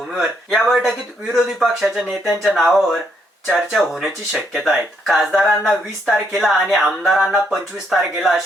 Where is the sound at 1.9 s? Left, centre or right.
Right.